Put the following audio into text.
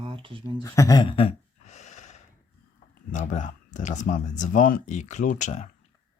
Zobaczysz, będziesz miał. Dobra, teraz mamy dzwon i klucze.